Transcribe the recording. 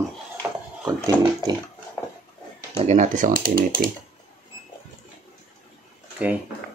Continuity. Lagyan natin sa continuity. Okay.